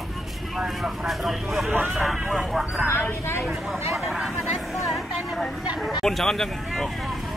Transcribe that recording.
គុណច្រើនចឹង។